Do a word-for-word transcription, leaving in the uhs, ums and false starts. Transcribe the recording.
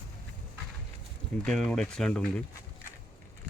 Interior కూడా excellent ఉంది.